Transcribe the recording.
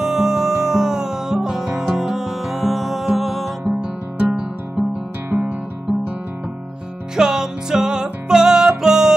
Come to football.